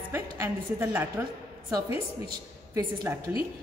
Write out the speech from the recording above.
Aspect, and this is the lateral surface which faces laterally.